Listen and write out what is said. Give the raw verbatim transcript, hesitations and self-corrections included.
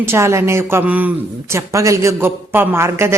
చాలనే ఒక చెప్పగలిగే గొప్ప మార్గదర్శి.